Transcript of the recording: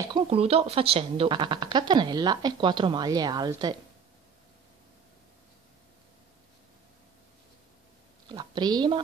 Concludo facendo una catenella e 4 maglie alte. La prima,